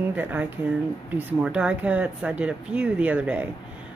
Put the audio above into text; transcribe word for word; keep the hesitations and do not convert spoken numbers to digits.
That I can do some more die cuts. I did a few the other day.